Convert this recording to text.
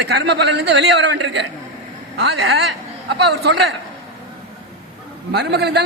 கர்ம பலனிலிருந்து வெளியே வர வேண்டியிருக்கு. ஆக அப்ப அவர் சொல்றார், மருமகளுக்கு தான்.